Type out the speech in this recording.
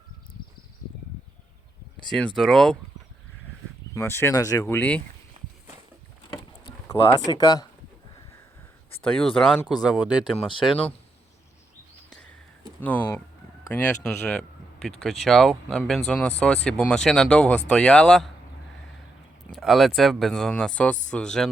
Всім здоров. Машина Жигулі. Класика. Стаю зранку заводити машину. Ну, звісно ж, підкачав на бензонасосі, бо машина довго стояла. Але це бензонасос вже.